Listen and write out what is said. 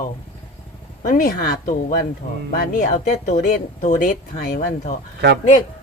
มันมีหาตัววันเถาะบ้านนี้เอาแต่ตัวเด็ดตัวเด็ดให้วันเถาะ ครับ เลข